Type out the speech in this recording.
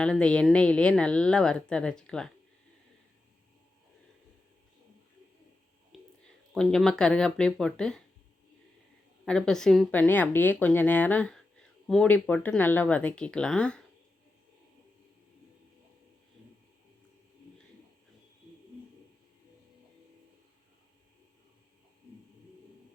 இந்த எண்ணெயிலே நல்லா வறுத்து அரைச்சிக்கலாம். கொஞ்சமாக கருவேப்பிலையும் போட்டு அடுப்பை சிம் பண்ணி அப்படியே கொஞ்சம் நேரம் மூடி போட்டு நல்லா வதக்கிக்கலாம்.